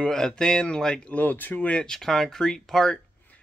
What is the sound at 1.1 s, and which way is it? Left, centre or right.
Speech, left.